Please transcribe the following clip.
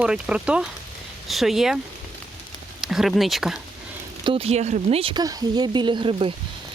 Говорить про те, що є грибничка. Тут є грибничка, є білі гриби.